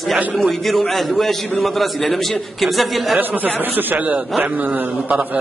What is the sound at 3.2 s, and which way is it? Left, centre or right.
Speech, right.